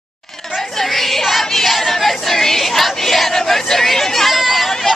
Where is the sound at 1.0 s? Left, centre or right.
Centre.